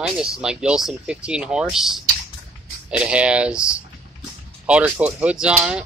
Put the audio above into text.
This is my Gilson 15 horse. It has powder coat hoods on it.